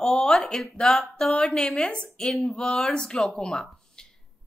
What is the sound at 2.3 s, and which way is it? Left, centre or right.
A woman's voice, centre.